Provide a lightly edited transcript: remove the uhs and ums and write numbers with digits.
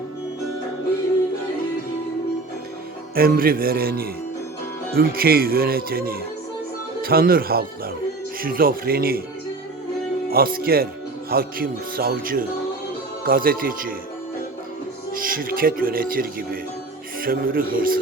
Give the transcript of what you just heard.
Emri vereni, ülkeyi yöneteni, tanır halklar şizofreni, asker, hakim, savcı, gazeteci, şirket yönetir gibi sömürü hırsızı.